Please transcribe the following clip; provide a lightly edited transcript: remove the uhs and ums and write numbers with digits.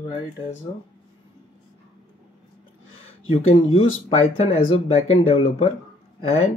Write as a, you can use Python as a backend developer and